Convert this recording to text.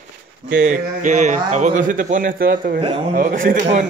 ¿Qué? ¿A poco sí te pone este vato, güey? ¿A poco sí te pone?